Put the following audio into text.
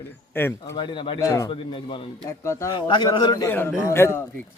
M. আমার বাড়ি না, বাড়ি এক কথা। ফিক্স।